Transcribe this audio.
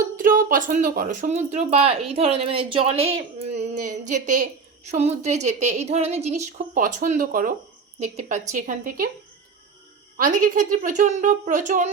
সমুদ্র পছন্দ করো, সমুদ্র বা এই ধরনের মানে জলে যেতে, সমুদ্রে যেতে, এই ধরনের জিনিস খুব পছন্দ করো দেখতে পাচ্ছি এখান থেকে। অনেকের ক্ষেত্রে প্রচণ্ড প্রচণ্ড।